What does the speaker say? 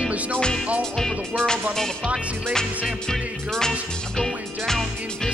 Is known all over the world by all the foxy ladies and pretty girls. I'm going down in